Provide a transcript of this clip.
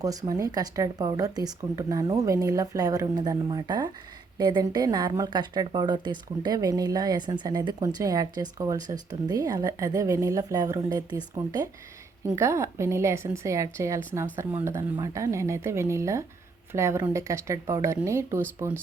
కోసమని custard powder తీసుకుంటున్నాను. Vanilla flavour ఉన్నదన్నమాట. లేదంటే normal custard powder తీసుకుంటే వెనీలా ఎసెన్స్ అనేది కొంచెం యాడ్ చేసుకోవాల్సి వస్తుంది. అదే వెనీలా ఫ్లేవర్ ఉండేది తీసుకుంటే ఇంకా vanilla essence add చేయాల్సిన అవసరం ఉండదన్నమాట. నేనైతే వెనీలా ఫ్లేవర్ ఉండే కస్టర్డ్ పౌడర్ని 2 స్పూన్స్.